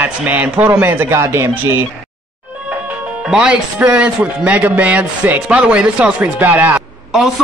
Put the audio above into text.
Man. Protoman's a goddamn G. My experience with Mega Man 6. By the way, this title screen's badass. Also,